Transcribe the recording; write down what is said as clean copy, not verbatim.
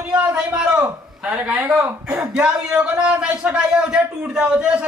नहीं हाल थाई मारो। थारे काई को? ब्याह हुई को ना, थाई सगाई हो जे टूट जाओ जे।